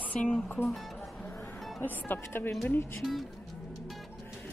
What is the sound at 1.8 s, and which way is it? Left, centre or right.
Speech, left.